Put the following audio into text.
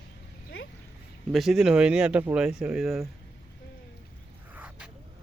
বেশি দিন হয়নি, একটা পোড়াইছে ওই।